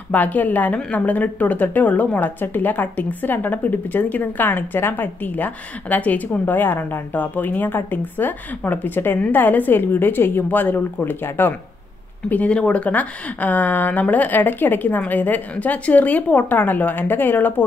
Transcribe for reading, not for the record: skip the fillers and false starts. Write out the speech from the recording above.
ബാക്കി എല്ലാനും നമ്മളിങ്ങനെ ഇട്ട് കൊടുത്തിട്ടേ ഉള്ളൂ, മുളച്ചിട്ടില്ല. കട്ടിങ്സ് രണ്ടെണ്ണം പിടിപ്പിച്ചത് എനിക്ക് നിങ്ങൾക്ക് കാണിച്ചു തരാൻ പറ്റിയില്ല, അത് ആ ചേച്ചി കൊണ്ടുപോയാറുണ്ടാണ് കേട്ടോ. അപ്പോൾ ഇനി ഞാൻ കട്ടിങ്സ് മുളപ്പിച്ചിട്ട് എന്തായാലും സെയിൽ വീഡിയോ ചെയ്യുമ്പോൾ അതിൽ ഉൾക്കൊള്ളിക്കാം കേട്ടോ. പിന്നെ ഇതിന് കൊടുക്കണ നമ്മൾ ഇടയ്ക്കിടയ്ക്ക് നമ്മൾ ഇത് വെച്ചാൽ ചെറിയ പോട്ടാണല്ലോ, എന്റെ കയ്യിലുള്ള പോട്ട്.